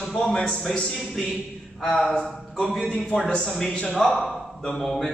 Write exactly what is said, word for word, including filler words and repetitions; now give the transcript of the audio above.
Of moments by simply uh, computing for the summation of the moment.